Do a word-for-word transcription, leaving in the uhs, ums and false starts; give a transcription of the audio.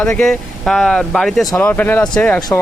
থেকে আহ, বাড়িতে solar panel আছে একশো।